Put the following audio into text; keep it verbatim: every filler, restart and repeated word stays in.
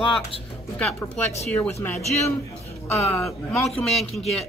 Locked. We've got Perplex here with Mad Jim. Uh, Molecule Man can get